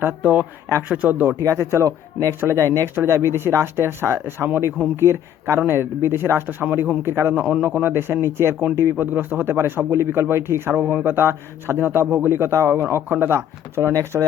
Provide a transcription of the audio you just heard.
78, 114, ঠিক আছে। চলো নেক্সট চলে যাই, নেক্সট চলে যাই। বিদেশি রাষ্ট্রের সামরিক হুমকির কারণে, বিদেশি রাষ্ট্র সামরিক হুমকির কারণে অন্য কোনো দেশের নিচের কোনটি বিপদগ্রস্ত হতে পারে? সবগুলি বিকল্পই ঠিক, সার্বভৌমিকতা, স্বাধীনতা, ভৌগোলিকতা, অখণ্ডতা। চলো নেক্সট চলে।